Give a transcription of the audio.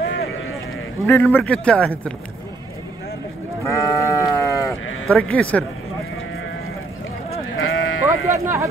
منين المرقد تاعه انت؟ طريق يسر.